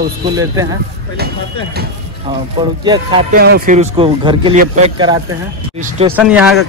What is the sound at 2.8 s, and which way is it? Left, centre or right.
Speech, centre.